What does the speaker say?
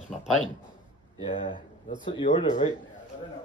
It's my pint. Yeah, that's what you order, right?